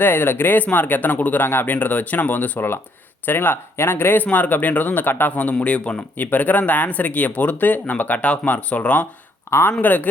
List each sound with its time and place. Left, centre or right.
0.0 s speech: left
5.3 s speech: left
9.5 s speech: left
9.8 s speech: left